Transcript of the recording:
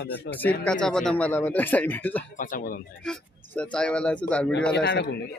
सिर्फ काचा बादाम वाला मात्रै चाहिने। कच्चा बदाम छैन। चायवाला छ, झालमुरीवाला छ। घुम्नु।